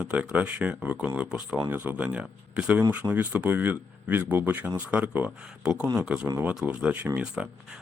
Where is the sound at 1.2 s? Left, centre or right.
Centre.